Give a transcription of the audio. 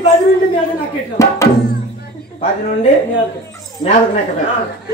10 నుండి మీద నాకెట్లా? 10 నుండి మీదకు నెక్క.